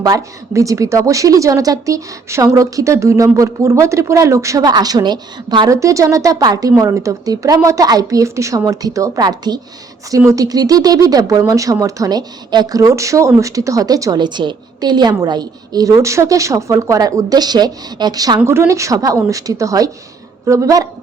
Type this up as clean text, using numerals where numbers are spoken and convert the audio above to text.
সোমবার বিজেপি তপশিলি জনজাতি সংরক্ষিত 2 নম্বর পূর্ব ত্রিপুরা লোকসভা আসনে ভারতীয় জনতা পার্টি মনোনীত তিপ্রামথা আইপিএফটি সমর্থিত প্রার্থী শ্রীমতী কৃতি দেবী দেববর্মন সমর্থনে এক রোড শো অনুষ্ঠিত হতে চলেছে তেলিয়ামুড়ায়। এই রোড শোকে সফল করার উদ্দেশ্যে এক সাংগঠনিক সভা অনুষ্ঠিত হয় রবিবার।